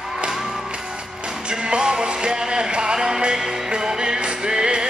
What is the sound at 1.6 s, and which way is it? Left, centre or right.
Music, right.